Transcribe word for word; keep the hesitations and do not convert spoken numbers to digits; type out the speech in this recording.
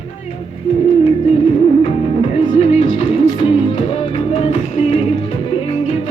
Yürürdüm, gözün hiç kimseyi görmezdi. Rengime.